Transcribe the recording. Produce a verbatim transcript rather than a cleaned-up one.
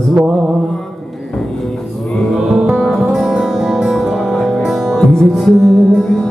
Moi. Il était.